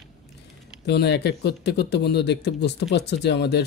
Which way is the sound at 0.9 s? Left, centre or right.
Left.